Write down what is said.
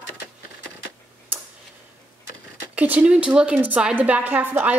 Continuing to look inside the back half of the eye